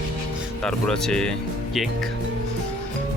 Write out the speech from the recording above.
তারপর আছে কেক।